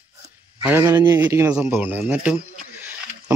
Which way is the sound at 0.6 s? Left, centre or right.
Centre.